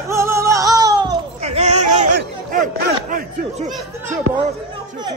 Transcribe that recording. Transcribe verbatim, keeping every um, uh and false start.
Look, look, look. Oh! Hey, hey, hey, hey, hey, hey, hey, chill, chill, chill, boss. Chill, chill.